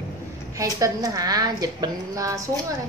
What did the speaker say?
Hay tin hả, dịch bệnh xuống á.